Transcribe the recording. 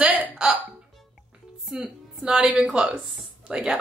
It's not even close, like at